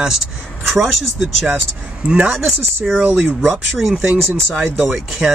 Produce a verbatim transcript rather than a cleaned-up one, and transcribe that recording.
Crushes the chest, not necessarily rupturing things inside, though it can.